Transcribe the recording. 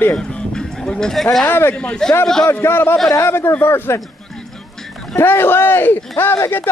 And Havoc, Sabotage got him up, and Havoc reversing. Pele! Havoc at the